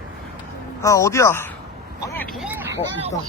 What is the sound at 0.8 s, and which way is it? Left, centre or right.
Speech, centre.